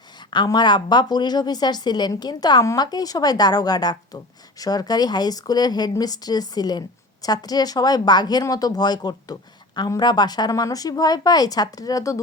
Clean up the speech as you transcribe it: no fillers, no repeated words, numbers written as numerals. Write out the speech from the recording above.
আমার আব্বা police officer ছিলেন, কিন্তু আম্মাকেই সবাই দারোগা ডাকতো। সরকারি হাই স্কুলের হেডমিস্ট্রেস ছিলেন। ছাত্রীরা সবাই বাঘের মতো ভয় করত। আমরা বাসার মানুষই ভয় পাই, ছাত্রীরা তো।